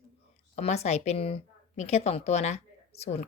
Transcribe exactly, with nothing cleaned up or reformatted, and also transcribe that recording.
เอามาใส่เป็นมีแค่สองตัวนะศูนย์